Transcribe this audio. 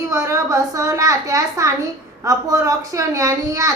वर बसला त्या स्थानी अपरोक्ष ज्ञानिया.